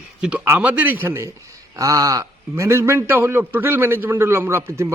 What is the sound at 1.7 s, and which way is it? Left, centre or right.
A man's voice, right.